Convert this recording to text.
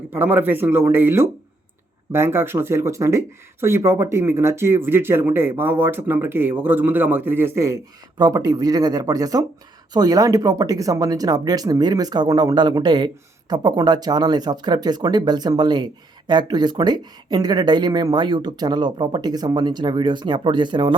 పడమర ఫేసింగ్లో ఉండే ఇల్లు బ్యాంక్ ఆక్షన్లో సేల్కి వచ్చిందండి. సో ఈ ప్రాపర్టీ మీకు నచ్చి విజిట్ చేయాలనుకుంటే మా వాట్సాప్ నెంబర్కి ఒకరోజు ముందుగా మాకు తెలియజేస్తే ప్రాపర్టీ విజిటింగ్ అయితే ఏర్పాటు చేస్తాం. సో ఇలాంటి ప్రాపర్టీకి సంబంధించిన అప్డేట్స్ని మీరు మిస్ కాకుండా ఉండాలనుకుంటే తప్పకుండా ఛానల్ని సబ్స్క్రైబ్ చేసుకోండి, బెల్ సింబల్ని యాక్టివ్ చేసుకోండి. ఎందుకంటే డైలీ మేము మా యూట్యూబ్ ఛానల్లో ప్రాపర్టీకి సంబంధించిన వీడియోస్ని అప్లోడ్ చేస్తూనే ఉన్నాం.